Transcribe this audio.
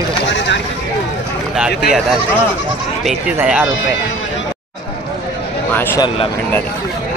दाती आधा 35,000 रुपये। माशाल्लाह मेंढा।